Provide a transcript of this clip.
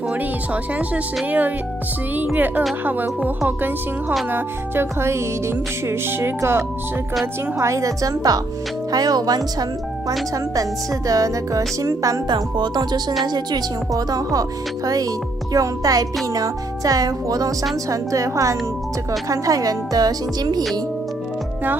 福利，首先是11月2号维护后更新后呢，就可以领取10个精华液的珍宝，还有完成本次的那个新版本活动，就是那些剧情活动后，可以用代币呢，在活动商城兑换这个勘探员的新金皮。然